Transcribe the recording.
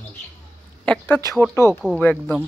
একটা ছোট খুব একদম।